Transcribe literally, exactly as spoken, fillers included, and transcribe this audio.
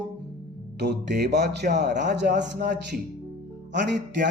तो देवाच्या राजासनाची आणि त्या.